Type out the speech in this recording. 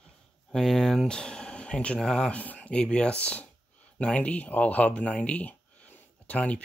And inch and a half ABS 90, all hub 90. A tiny